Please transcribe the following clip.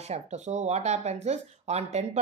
Shaft. So what happens is on 10%